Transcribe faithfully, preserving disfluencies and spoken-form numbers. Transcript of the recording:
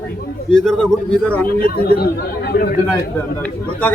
ಬೀದರ್ದಾಗ ಹುಟ್ಟಿ ಬೀದರ್ ಅನ್ನ ನೀರು ತಿಂದಿರಿ ನೀವು. ದಿನ ಆಯ್ತು ಅಂದಾಜು. ಗೊತ್ತಾಗ.